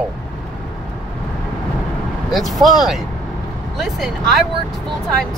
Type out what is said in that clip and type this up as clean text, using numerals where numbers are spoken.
It's fine. Listen, I worked full-time.